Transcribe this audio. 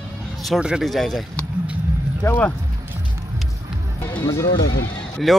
Shortcut ही जाए जाए। क्या हुआ? मजरोड है फिर। लो।